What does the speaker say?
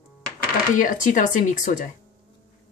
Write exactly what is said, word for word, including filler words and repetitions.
ताकि ये अच्छी तरह से मिक्स हो जाए।